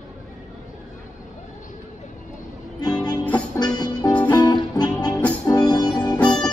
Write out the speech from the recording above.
(no speech)